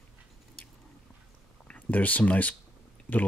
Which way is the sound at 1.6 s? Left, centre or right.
Left.